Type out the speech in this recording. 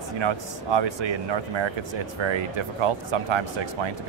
You know, it's obviously in North America, it's very difficult sometimes to explain to